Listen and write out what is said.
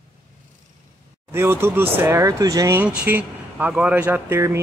Deu tudo certo, gente. Agora já terminei.